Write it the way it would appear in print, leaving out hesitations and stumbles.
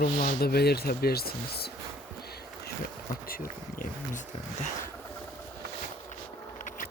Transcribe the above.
Yorumlarda belirtebilirsiniz. Şöyle atıyorum yemimizden de.